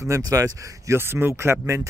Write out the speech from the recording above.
From them today is your small club mentality.